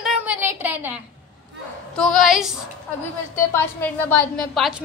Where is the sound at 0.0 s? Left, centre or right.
Centre.